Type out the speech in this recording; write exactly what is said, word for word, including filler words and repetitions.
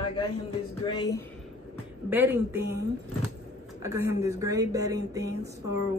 I got him this gray bedding thing. I got him this gray bedding things for.